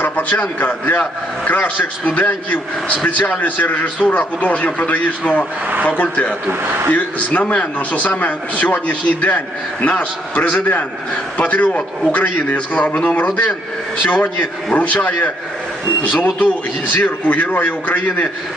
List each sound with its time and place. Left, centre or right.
0.0 s a man's voice: left
5.7 s speech: right
6.0 s speech: left
6.5 s a man's voice: right
6.9 s a man's voice: left